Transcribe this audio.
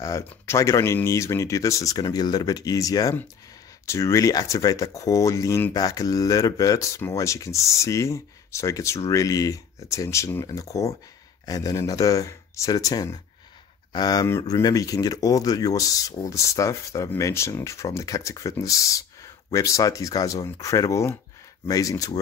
Try get on your knees when you do this. It's going to be a little bit easier to really activate the core. Lean back a little bit more, as you can see, so it gets really attention in the core. And then another set of 10. Remember, you can get all the stuff that I've mentioned from the Cactic Fitness website. These guys are incredible, amazing to work.